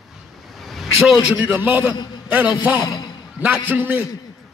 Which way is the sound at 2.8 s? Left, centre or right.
Left.